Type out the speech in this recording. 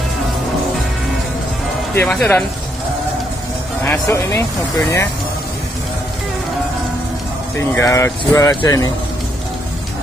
Iya, masuk dan masuk ini mobilnya. Tinggal jual aja ini.